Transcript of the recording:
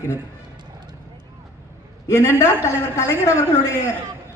ஏனென்றால் தலைவர் கலைஞர் அவர்களுடைய